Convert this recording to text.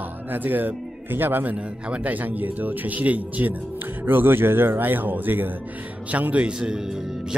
那这个平价版本呢，台湾代理商也都全系列引进了。如果各位觉得这个 Raiho 这个相对是比较。